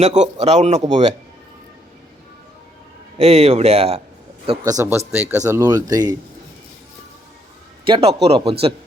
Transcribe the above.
नको राऊंड नको बब्या. ए बबड्या, तो कसं बसतंय, कसं लोळतंय. कॅटॉक करू आपण, चल.